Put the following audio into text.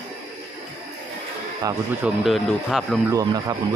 พาคุณผู้ชมเดินดูภาพรวมๆนะครับคุณ